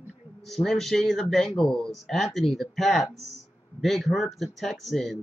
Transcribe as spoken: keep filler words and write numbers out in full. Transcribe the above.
Slim Shady, the Bengals. Anthony, the Pats. Big Herp, the Texans.